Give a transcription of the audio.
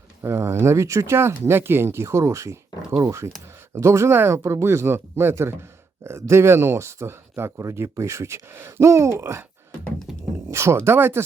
На відчуття м'якенький, хороший, хороший. Довжина його приблизно метр 90, так вроді пишуть. Ну, що, давайте.